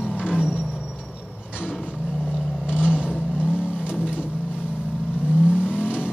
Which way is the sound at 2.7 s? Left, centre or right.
Right.